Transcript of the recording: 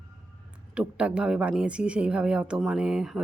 টুকটাকভাবে বানিয়েছি, সেইভাবে অত মানে।